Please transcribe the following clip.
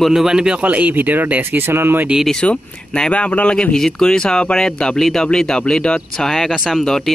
বন্ধু বান্ধৱীসকল, এই ভিডিঅ'টোৰ ডেছক্ৰিপশ্যনত মই দি দিছোঁ, নাইবা আপোনালোকে ভিজিট কৰি চাব পাৰে www.sahayakassam.in।